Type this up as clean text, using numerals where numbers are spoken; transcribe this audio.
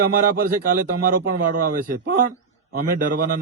અમારા પર છે, કાલે તમારો પણ વારો આવે છે, પણ અમે ડરવાના.